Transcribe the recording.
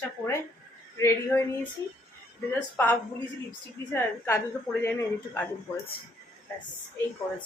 পরে রেডি হয়ে নিয়েছি। জাস্ট পাফ বুলিয়েছি, লিপস্টিক দিয়েছি, আর কাজল তো পরে যায়নি, একটু কাজল পরেছি, ব্যাস এই করেছি।